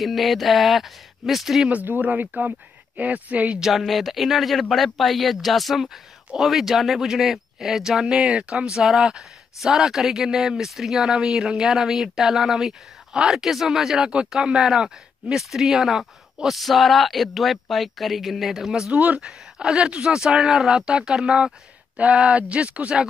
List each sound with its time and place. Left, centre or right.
0.0 s speech: centre
1.7 s speech: right
3.5 s speech: centre
8.7 s speech: centre
18.9 s speech: right
19.2 s speech: centre
21.9 s speech: right